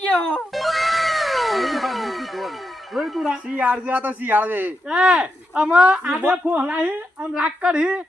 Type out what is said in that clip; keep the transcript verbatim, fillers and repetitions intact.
ગયો. જોયું તું રા? શિયાળ છે, આ તો શિયાળ છે. એ આમાં આ બે ફોહલાહી અને રાગ કરી.